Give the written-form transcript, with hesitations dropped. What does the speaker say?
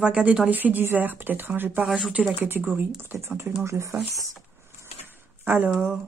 On va regarder dans les faits divers, peut-être. Hein. Je n'ai pas rajouté la catégorie. Peut-être éventuellement je le fasse. Alors,